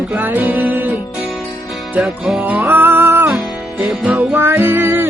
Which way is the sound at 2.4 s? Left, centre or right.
Right.